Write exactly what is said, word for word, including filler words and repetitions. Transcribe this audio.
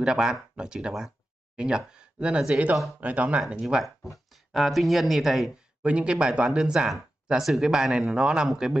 Đáp án, loại trừ đáp án. Thế nhỉ? Rất là dễ thôi. Đấy, tóm lại là như vậy. À, tuy nhiên thì thầy với những cái bài toán đơn giản, giả sử cái bài này nó là một cái.